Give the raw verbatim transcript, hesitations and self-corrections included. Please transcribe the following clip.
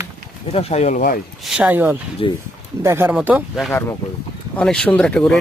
এটা সাইওয়াল ভাই। শাহিওয়াল। জি। দেখার মতো। দেখার মতো। অনেক সুন্দর একটা গরু।